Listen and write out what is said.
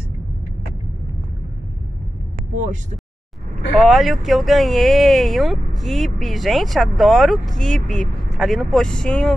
Posto. Olha o que eu ganhei, um quibe. Gente, adoro quibe. Ali no postinho.